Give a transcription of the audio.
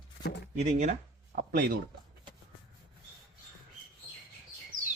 ഇതിങ്ങനെ അപ്ലൈ ചെയ്ത് കൊടുക്കുക.